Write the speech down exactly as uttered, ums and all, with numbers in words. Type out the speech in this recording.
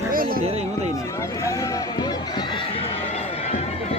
धेरै हुँदैन।